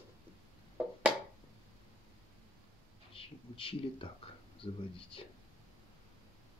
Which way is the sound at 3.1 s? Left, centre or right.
Centre.